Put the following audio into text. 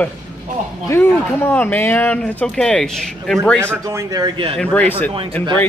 Oh my God. Dude, come on, man. It's okay. Shh. Embrace it. We're never going there again. Embrace it. Embrace.